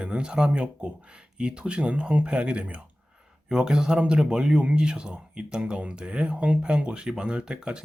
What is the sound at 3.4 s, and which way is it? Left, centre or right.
Speech, centre.